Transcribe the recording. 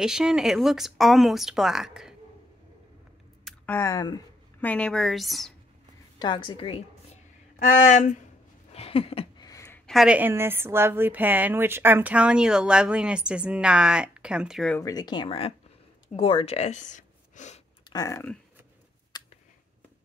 It looks almost black. My neighbor's dogs agree. Had it in this lovely pen, which I'm telling you, the loveliness does not come through over the camera. Gorgeous.